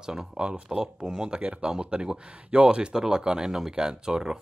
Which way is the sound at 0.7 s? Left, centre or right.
Centre.